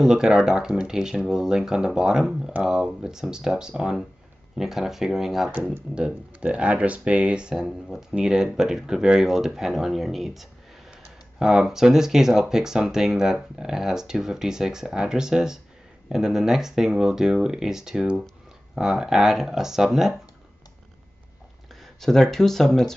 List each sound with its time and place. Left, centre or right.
0.0 s speech: centre
5.9 s speech: centre
22.0 s speech: centre